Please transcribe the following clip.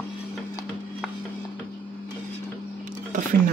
طفي.